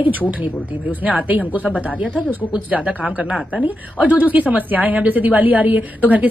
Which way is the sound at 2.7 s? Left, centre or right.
Right.